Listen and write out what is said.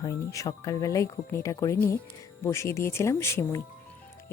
হয়নি। সকালবেলায় ঘুগনিটা করে নিয়ে বসিয়ে দিয়েছিলাম সিমুই।